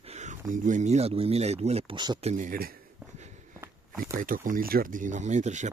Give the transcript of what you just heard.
Un 2000-2002 le possa tenere, ripeto, con il giardino, mentre se